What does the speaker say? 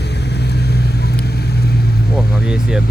โอ้ เมื่อกี้เสี่ย